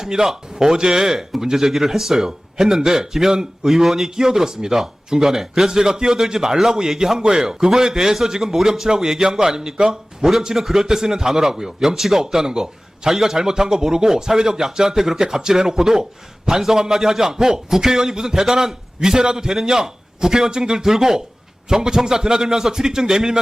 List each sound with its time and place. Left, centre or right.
0.0 s a man's voice: centre